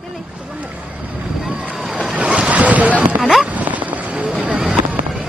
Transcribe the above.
Ada?